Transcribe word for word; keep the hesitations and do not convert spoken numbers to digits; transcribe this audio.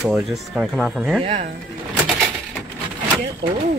So it's just gonna come out from here? Yeah. I get, oh.